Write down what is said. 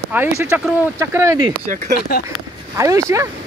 आयुष्य चक्रवेधी, आयुष्य.